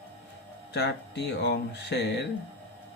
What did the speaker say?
চারটি অংশের।